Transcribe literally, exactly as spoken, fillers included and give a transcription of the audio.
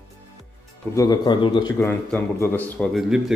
Burada da koridordakı qranitdən burada da istifadə edilib.